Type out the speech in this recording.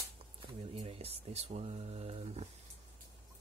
I will erase this one.